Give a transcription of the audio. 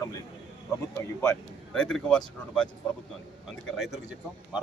లేదు. ప్రభుత్వం ఇవ్వాలి, రైతులకు ఇవ్వాల్సినటువంటి బాధ్యత ప్రభుత్వం. అందుకే రైతులకు చెప్పాం.